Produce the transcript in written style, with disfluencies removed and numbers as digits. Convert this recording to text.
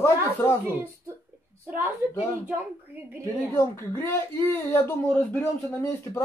Давайте сразу перейдем к игре. Перейдем к игре и, я думаю, разберемся на месте.